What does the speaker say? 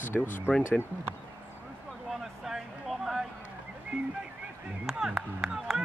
Still sprinting.